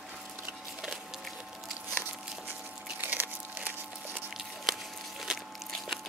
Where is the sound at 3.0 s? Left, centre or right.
Right.